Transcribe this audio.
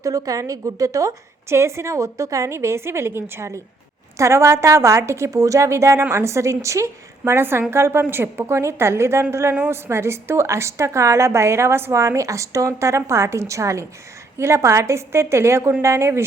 కానీ గుడ్డుతో చేసిన ఒత్తు కానీ వేసి వెలిగించాలి. తర్వాత వాటికి పూజా విధానం అనుసరించి మన సంకల్పం చెప్పుకొని తల్లిదండ్రులను స్మరిస్తూ అష్టకాల భైరవ స్వామి అష్టోత్తరం పాటించాలి. ఇలా పాటిస్తే తెలియకుండానే.